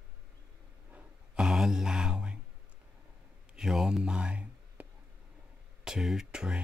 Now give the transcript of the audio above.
Allowing your mind to drift.